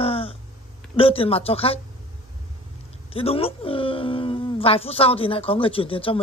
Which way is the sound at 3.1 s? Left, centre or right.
Centre.